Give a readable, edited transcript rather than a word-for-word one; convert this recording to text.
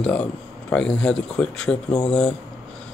Probably gonna head to QuikTrip and all that.